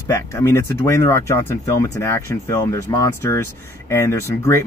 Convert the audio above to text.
I mean, it's a Dwayne The Rock Johnson film. It's an action film. There's monsters, and there's some great